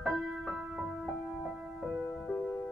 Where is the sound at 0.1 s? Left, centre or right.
Centre.